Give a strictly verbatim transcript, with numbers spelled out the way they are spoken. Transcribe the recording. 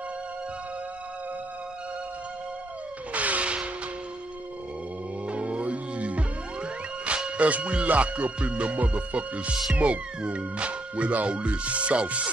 Oh yeah. As we lock up in the motherfucking smoke room with all this sauce.